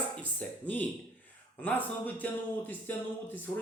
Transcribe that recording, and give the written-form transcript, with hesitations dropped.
і все. Ні. У нас воно буде тягнутись, тягнутись.